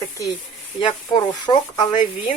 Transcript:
Такий, як порошок, але він.